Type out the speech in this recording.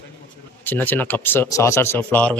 చిన్న చిన్న cups, saucers, flower.